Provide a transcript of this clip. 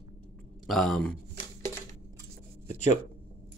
But yep.